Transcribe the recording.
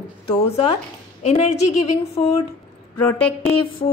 Those are energy giving food, protective food.